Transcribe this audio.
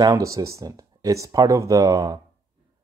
Sound Assistant. It's part of the